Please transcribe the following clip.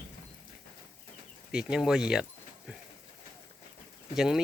ปีกยังบ่เหยียด ยังมี